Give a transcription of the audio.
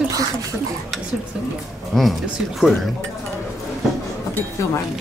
Eu sirvo-te aqui. Eu sirvo-te aqui. Eu sirvo-te. Foi. Vou ter que filmar.